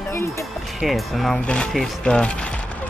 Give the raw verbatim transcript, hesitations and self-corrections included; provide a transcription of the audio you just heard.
Okay, so now I'm gonna taste the.